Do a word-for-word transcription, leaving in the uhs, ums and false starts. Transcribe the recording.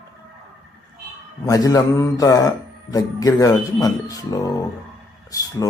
Muscle అంతా దగ్గరగా వచ్చి మళ్ళీ స్లోగా స్లో.